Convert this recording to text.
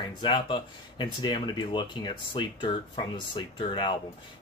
Zappa, and today I'm going to be looking at Sleep Dirt from the Sleep Dirt album.